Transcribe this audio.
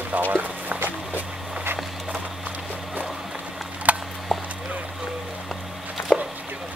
나와요.